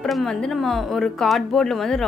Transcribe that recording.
அப்புறம் வந்து நம்ம ஒரு கார்ட்போர்டில் வந்து